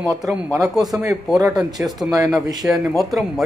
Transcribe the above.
మాత్రం మన కోసమే పోరాటం చేస్తున్నాయన్న విషయాన్ని మాత్రం.